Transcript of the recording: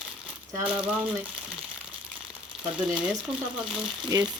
చాలా బాగున్నాయి. పద్దు నేను వేసుకుంటా పద్దు. వేసుకో.